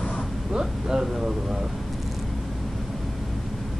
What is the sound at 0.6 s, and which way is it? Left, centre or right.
Speech, right.